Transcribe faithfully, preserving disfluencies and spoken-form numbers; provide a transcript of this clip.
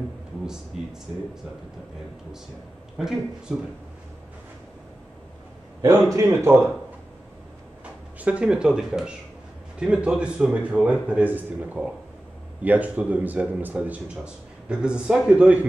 Plus I C zapeta N plus jedan. Ok, super. Evo vam tri metoda. Šta ti metodi kažu? Ti metodi su vam ekvivalentna rezistivna kola. I ja ću to da vam izvedem na sledećem času. Dakle, za svaki od ovih